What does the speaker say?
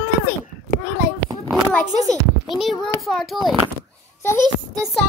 Sissy, he was like, Sissy, we need room for our toys. So he decided.